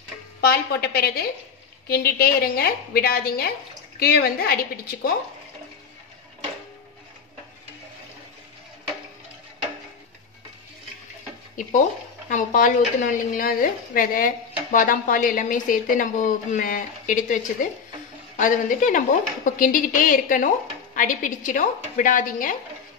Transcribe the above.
பால் போட்ட பிறகு கிண்டிகிட்டே இருங்க, விடாதீங்க, கீழே வந்து அடி பிடிச்சிக்கும். இப்போது நம்ம பால் ஊற்றணும் இல்லைங்களா, அது விதை பாதாம் பால் எல்லாமே சேர்த்து நம்ம எடுத்து வச்சது அது வந்துட்டு நம்ம இப்போ கிண்டிக்கிட்டே இருக்கணும், அடி பிடிச்சிடும், விடாதீங்க.